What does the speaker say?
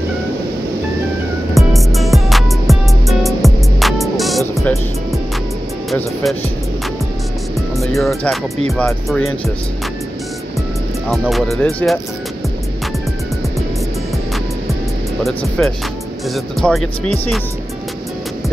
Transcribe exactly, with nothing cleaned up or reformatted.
Oh, there's a fish. There's a fish on the Euro Tackle B-Vibe, three inches. I don't know what it is yet, but it's a fish. Is it the target species?